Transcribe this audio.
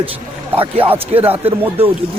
তাকে আজকে রাতের মধ্যেও যদি।